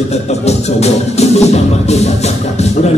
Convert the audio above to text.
Tetep wong Jawa. Umpamake gak cakap. Ora.